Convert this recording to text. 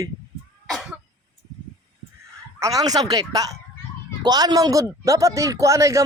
Ang angsab kay ta. Kuan man gud dapat di kuan ay.